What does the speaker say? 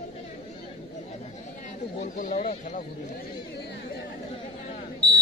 গোল করলে ওরা খেলা ঘুরিয়ে।